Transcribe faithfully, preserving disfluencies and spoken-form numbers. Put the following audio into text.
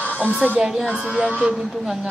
Omusajja yali ansibirako ebintu nga.